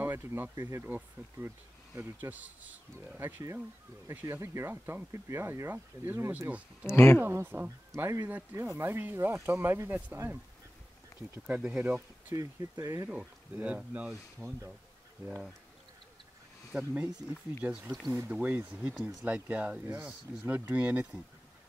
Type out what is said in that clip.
Way to knock the head off. It would just actually, yeah. Actually, I think you're right, Tom. Could be, yeah, you're right. It is almost off. It is almost off. Maybe that, yeah, maybe you're right, Tom. Maybe that's the aim. To cut the head off. To hit the head off. The head now is torn off. Yeah. It's amazing if you're just looking at the way he's hitting, it's like he's not doing anything.